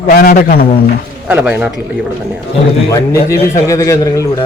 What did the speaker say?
വയനാടേക്കാണ് പോകുന്നത്? അല്ല, വയനാട്ടിലല്ല, ഇവിടെ തന്നെയാണ്. വന്യജീവി സങ്കേത കേന്ദ്രങ്ങളിൽ.